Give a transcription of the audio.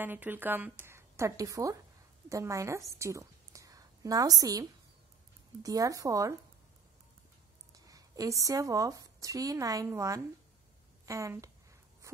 Then it will come 34, then minus 0. Now see, therefore HCF of 391 and